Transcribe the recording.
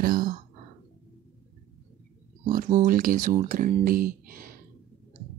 और वूल के सूट करंडी।